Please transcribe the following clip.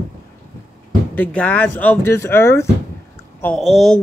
The gods of this earth are all